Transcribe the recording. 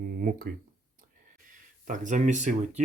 муки. Так, замісили тісто.